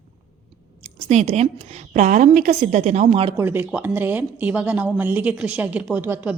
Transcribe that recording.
ಸ್ನೇಹಿತರೆ, ಪ್ರಾರಂಭಿಕ ಸಿದ್ಧತೆ ನಾವು ಮಾಡಿಕೊಳ್ಬೇಕು. ಅಂದರೆ ಇವಾಗ ನಾವು ಮಲ್ಲಿಗೆ ಕೃಷಿ ಆಗಿರ್ಬೋದು ಅಥವಾ.